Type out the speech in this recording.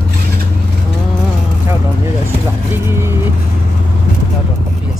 ကျောက်တော်မြို့ ရောက်ရှိလာပြီ။ ကျောက်တော် ကော်ဖီ